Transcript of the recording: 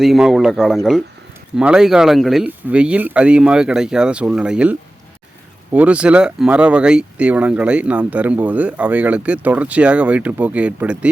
அதிகமாக உள்ள காலங்கள், மழை காலங்களில் வெயில் அதிகமாக கிடைக்காத சூழ்நிலையில் ஒரு சில மர வகை தீவனங்களை நாம் தரும்போது அவைகளுக்கு தொடர்ச்சியாக வயிற்றுப்போக்கு ஏற்படுத்தி.